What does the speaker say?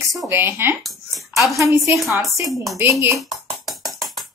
हो गए हैं। अब हम इसे हाथ से गूंदेंगे।